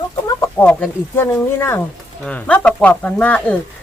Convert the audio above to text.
ก็มาประกอบกันอีกเที่ยนึงนี่นั่ง มาประกอบกันมาเออ